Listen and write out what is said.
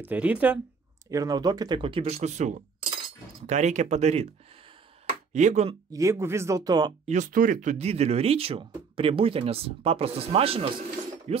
Ritę ir naudokite kokybiškų siūlų. Ką reikia padaryt? Jeigu vis dėlto jūs turit tų didelių ričių prie buitinės paprastos mašinos, jūs